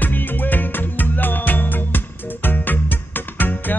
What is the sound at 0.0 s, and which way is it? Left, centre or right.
Music, left.